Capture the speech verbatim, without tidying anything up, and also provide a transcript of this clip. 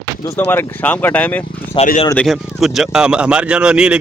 दोस्तों हमारा शाम का टाइम है तो सारे जानवर देखें, कुछ ज, हमारे जानवर नहीं है।